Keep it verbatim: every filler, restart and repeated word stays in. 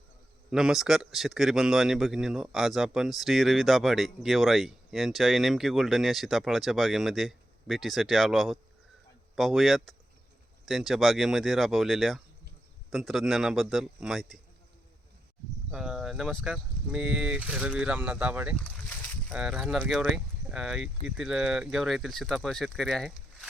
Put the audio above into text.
नमस्कार शेतकरी बंधू आणि भगिनींनो, आज आपण श्री रवी दाभाडे, गेवराई यांच्या N M K golden या सीताफळाच्या बागेमध्ये भेटीसाठी आलो आहोत. पाहूयात त्यांच्या बागेमध्ये राबवलेल्या तंत्रज्ञानाबद्दल माहिती. अ, नमस्कार, मी रवी रामनाथ दाभाडे, अ, राहणार गेवराई, अ, येथील गेवराई येथील सीताफळ शेतकरी आहे.